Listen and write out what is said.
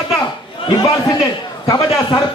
ఇవ్వాల్సిందే. కాబట్టి ఆ.